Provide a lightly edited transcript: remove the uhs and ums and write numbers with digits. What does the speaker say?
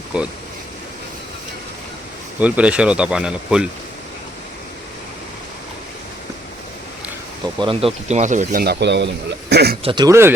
फुल pressure होता पाण्याला फुल. तोपर्यंत किती मासं भेटलं दाखवू दाखव तुम्हाला. छत्री कुठे ठेवली?